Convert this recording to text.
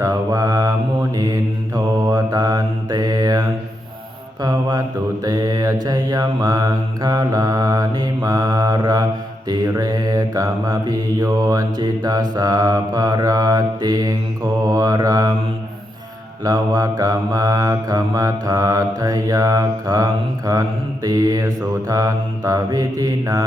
Jitavā munindo tantejasā bhavatu te jayamaṅgalāni. Mārātirekamabhiyujjhitasabbarattiṃ ghorampanāḷavakamakkhamathaddhayakkhaṃ khantīsudantavidhinā